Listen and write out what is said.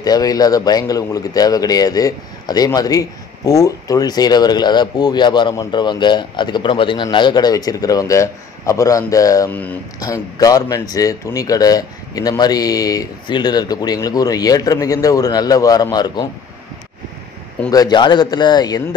தேவையில்லாத பயங்கள் உங்களுக்கு தேவை கிடையாது. அதே மாதிரி பூ தொழில் செய்கிறவர்கள், அதாவது பூ வியாபாரம் பண்ணுறவங்க, அதுக்கப்புறம் பார்த்திங்கன்னா நகை கடை வச்சுருக்கிறவங்க, அப்புறம் அந்த கார்மெண்ட்ஸு, துணி கடை, இந்த மாதிரி ஃபீல்டில் இருக்கக்கூடியவங்களுக்கு ஒரு ஏற்றம் மிகுந்த ஒரு நல்ல வாரமாக இருக்கும். உங்கள் ஜாதகத்தில் எந்த